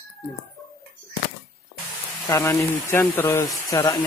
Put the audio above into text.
Karena ini hujan terus jaraknya.